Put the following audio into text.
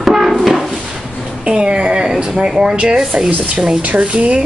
And my oranges, I use this for my turkey.